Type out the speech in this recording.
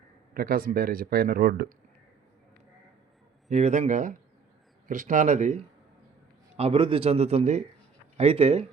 ప్రకాశం బ్యారేజీ పైన రోడ్డు. ఈ విధంగా కృష్ణానది అభివృద్ధి చెందుతుంది. అయితే.